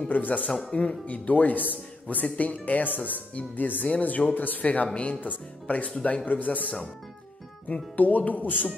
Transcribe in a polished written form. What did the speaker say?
Improvisação 1 e 2, você tem essas e dezenas de outras ferramentas para estudar improvisação. Com todo o